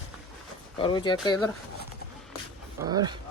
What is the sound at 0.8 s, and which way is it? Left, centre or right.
Speech, centre.